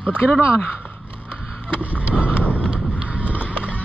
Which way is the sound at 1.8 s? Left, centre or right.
Right.